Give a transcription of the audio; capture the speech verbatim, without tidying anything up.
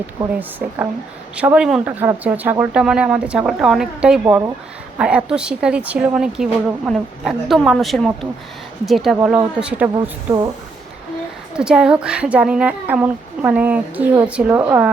করে এসছে, কারণ সবারই মনটা খারাপ ছিল। ছাগলটা মানে আমাদের ছাগলটা অনেকটাই বড় আর এত শিকারি ছিল, মানে কি বলবো, মানে একদম মানুষের মতো, যেটা বলা হতো সেটা বুঝতো। তো যাই হোক, জানি না এমন মানে কি হয়েছিল।